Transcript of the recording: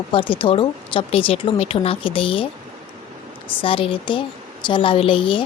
ઉપરથી થોડું ચપટી જેટલું મીઠું નાખી દઈએ. સારી રીતે ચલાવી લઈએ.